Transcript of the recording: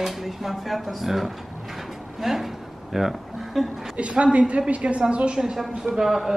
Eigentlich, man fährt das so. Ja. Ne? Ja. Ich fand den Teppich gestern so schön, ich habe mich sogar